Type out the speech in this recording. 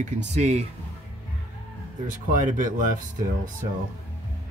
You can see there's quite a bit left still, so.